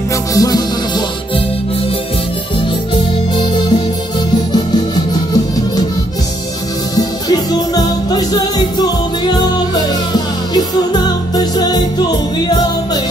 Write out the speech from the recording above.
É o que vai matar a fome. Isso não tem jeito de homem, isso não tem jeito de homem.